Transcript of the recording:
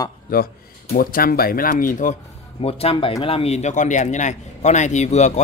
Rồi, 175.000 thôi. 175.000 cho con đèn như này. Con này thì vừa có.